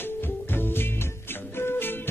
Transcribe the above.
(no speech)